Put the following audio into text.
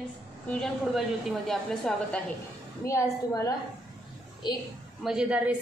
Fusion food by ज्योतीमध्ये आपलं स्वागत आहे. मी आज तुम्हाला एक मजेदार रेसिपी.